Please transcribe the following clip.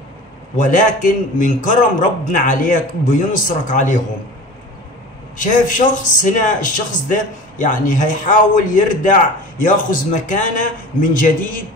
ولكن من كرم ربنا عليك بينصرك عليهم. شايف شخص هنا، الشخص ده يعني هيحاول يرجع ياخذ مكانه من جديد.